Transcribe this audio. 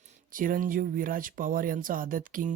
चिरंजीव विराज पवार यांचा आदत किंग.